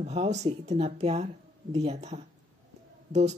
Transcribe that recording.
भाव से इतना प्यार दिया था। दोस्तों।